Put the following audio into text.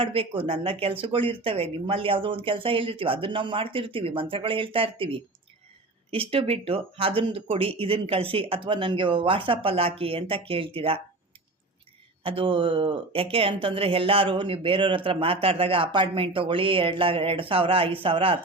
ಮಾತಾಡಬೇಕು. ನನ್ನ ಕೆಲಸಗಳು ಇರ್ತವೆ, ನಿಮ್ಮಲ್ಲಿ ಯಾವುದೋ ಒಂದು ಕೆಲಸ ಹೇಳಿರ್ತೀವಿ, ಅದನ್ನು ನಾವು ಮಾಡ್ತಿರ್ತೀವಿ, ಮಂತ್ರಗಳು ಹೇಳ್ತಾ ಇರ್ತೀವಿ. ಇಷ್ಟು ಬಿಟ್ಟು ಅದನ್ನು ಕೊಡಿ, ಇದನ್ನು ಕಳಿಸಿ, ಅಥವಾ ನನಗೆ ವಾಟ್ಸಪ್ಪಲ್ಲಿ ಹಾಕಿ ಅಂತ ಕೇಳ್ತೀರಾ. ಅದು ಯಾಕೆ ಅಂತಂದರೆ ಎಲ್ಲರೂ ನೀವು ಬೇರೆಯವ್ರ ಹತ್ರ ಮಾತಾಡಿದಾಗ ಅಪಾರ್ಟ್ಮೆಂಟ್ ತೊಗೊಳ್ಳಿ, 2,000, 5,000.